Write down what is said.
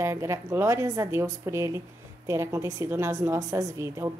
Dar glórias a Deus por ele ter acontecido nas nossas vidas.